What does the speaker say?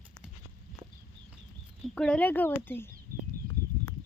इकडं लय गवत आहे.